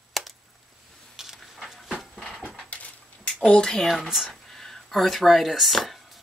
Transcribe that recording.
Old hands, arthritis.